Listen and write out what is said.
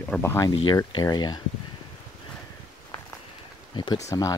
Or behind the yurt area. I put some out.